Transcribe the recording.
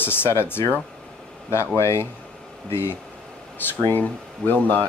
This is set at 0. That way the screen will not